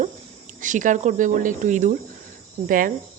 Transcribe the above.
শিকার করবে বলে একটু ইঁদুর, ব্যাঙ।